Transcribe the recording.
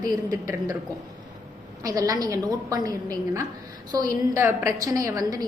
இருந்துட்டு இருந்திருக்கும். இதெல்லாம் நீங்கள் நோட் பண்ணியிருந்தீங்கன்னா ஸோ இந்த பிரச்சனையை வந்து